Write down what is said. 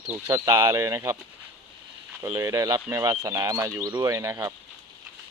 ถูกชะตาเลยนะครับ ก็เลยได้รับแม่วาสนามาอยู่ด้วยนะครับ